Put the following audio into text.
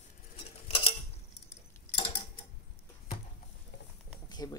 Okay,